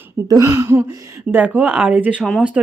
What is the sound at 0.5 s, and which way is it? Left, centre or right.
Speech, right.